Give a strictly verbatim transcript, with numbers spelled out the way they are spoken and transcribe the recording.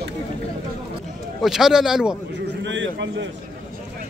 وشحال العلوه؟ جوج ملايين.